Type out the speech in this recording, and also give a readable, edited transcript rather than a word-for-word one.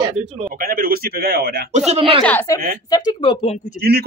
Ok anyal bedo gosiepega e oda. Osiepe mage? Echa, septic be opong' kucho. In.